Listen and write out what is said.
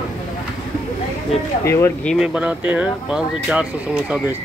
ये प्योर घी में बनाते हैं, 500-400 समोसा बेचते।